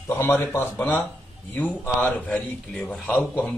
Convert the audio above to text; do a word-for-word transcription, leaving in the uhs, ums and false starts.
तो हमारे पास बना you are very clever. How को हम।